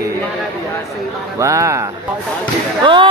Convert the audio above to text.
បាទអូ។